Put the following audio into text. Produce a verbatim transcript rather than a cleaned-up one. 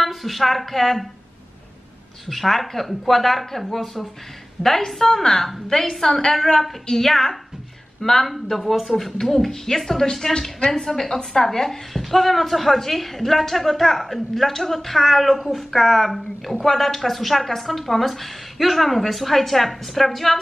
Suszarkę, suszarkę, układarkę włosów Dysona, Dyson Airwrap i ja mam do włosów długich. Jest to dość ciężkie, więc sobie odstawię. Powiem, o co chodzi, dlaczego ta, dlaczego ta lokówka, układaczka, suszarka, skąd pomysł? Już Wam mówię, słuchajcie, sprawdziłam.